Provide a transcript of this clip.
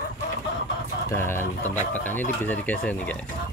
Dan tempat pakannya ini bisa digeser nih guys.